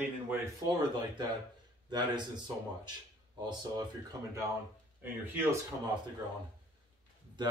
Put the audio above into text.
Leaning way forward like that, that isn't so much. Also, if you're coming down and your heels come off the ground,